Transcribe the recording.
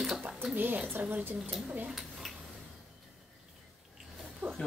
Kapak tu be, sarago licin-licin ko be.